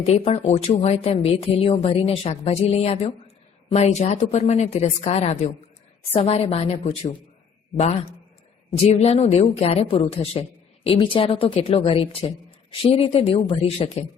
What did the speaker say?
તે પણ ઓછું હોય તેમ બે થેલીઓ ભરીને શાકભાજી લઈ આવ્યો. મારી જાત ઉપર મને તિરસ્કાર આવ્યો. સવારે બાને પૂછ્યું, બા, જીવલાનું દેવું ક્યારે પૂરું થશે? એ બિચારો તો કેટલો ગરીબ છે, શી રીતે દેવું ભરી શકે?